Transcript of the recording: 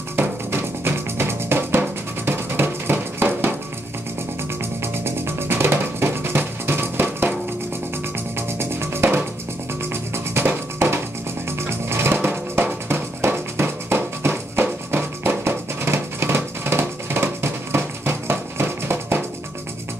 (no speech)